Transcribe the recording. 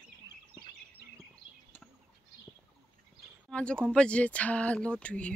ང་ཚོ་གོམ་པ་བརྗེ་ཚར་ལོག་འགྲོ་ཡོད།